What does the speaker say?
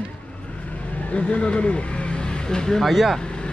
Allá.